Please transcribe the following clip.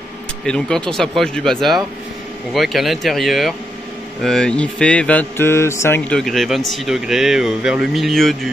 Et donc quand on s'approche du bazar, on voit qu'à l'intérieur, il fait 25 degrés, 26 degrés vers le milieu.